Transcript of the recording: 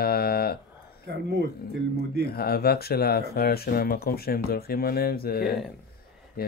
תלמוד, תלמודים. האבק של העפר של המקום שהם דורכים עליהם זה. כן.